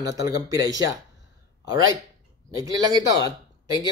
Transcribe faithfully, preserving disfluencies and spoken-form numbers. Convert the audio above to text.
Na talagang pilay siya. Alright, maikli lang ito at thank you.